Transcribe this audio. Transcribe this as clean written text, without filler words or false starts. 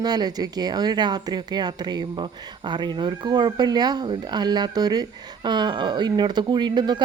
ആലോചിച്ച് നോക്കിയേ, അവർ രാത്രിയൊക്കെ യാത്ര ചെയ്യുമ്പോൾ അറിയണവർക്ക് കുഴപ്പമില്ല, അല്ലാത്തവർ ഇന്നടത്ത് കുഴിയുണ്ടെന്നൊക്കെ.